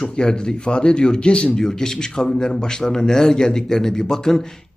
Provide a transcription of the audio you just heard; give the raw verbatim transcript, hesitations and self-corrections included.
Çok yerde de ifade ediyor. Gezin diyor. Geçmiş kavimlerin başlarına neler geldiklerine bir bakın.